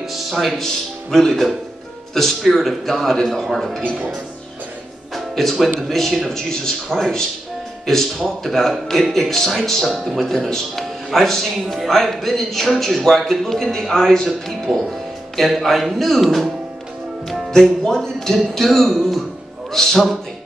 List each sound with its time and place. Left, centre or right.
0.1 s a man's voice: centre
5.1 s music: centre
5.6 s a man's voice: centre
14.9 s music: centre
15.5 s a man's voice: centre
17.5 s a man's voice: centre